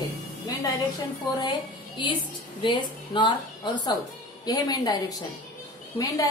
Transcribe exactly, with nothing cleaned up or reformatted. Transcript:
Main direction four है east, waste, north और south. ये है main direction. Main.